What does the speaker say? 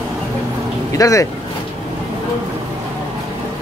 इधर से।